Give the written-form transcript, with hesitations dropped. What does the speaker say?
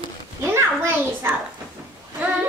You're not weighing yourself.